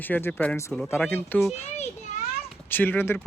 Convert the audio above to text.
এশিয়ার যে প্যারেন্টসগুলো, তারা কিন্তু চিলড্রেনদের।